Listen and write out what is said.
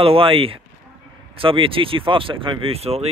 By the way, because there'll be a 225 set coming through shortly.